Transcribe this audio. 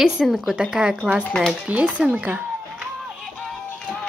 Песенку, такая классная песенка.